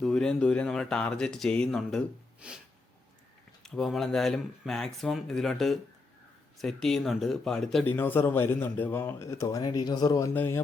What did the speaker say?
ദൂരെയും ദൂരെയും നമ്മൾ ടാർഗറ്റ് ചെയ്യുന്നുണ്ട്. അപ്പോൾ നമ്മളെന്തായാലും മാക്സിമം ഇതിലോട്ട് സെറ്റ് ചെയ്യുന്നുണ്ട്. അപ്പോൾ അടുത്ത ഡിനോസർ വരുന്നുണ്ട്. അപ്പോൾ തോനെ ഡിനോസർ വന്നു കഴിഞ്ഞാൽ.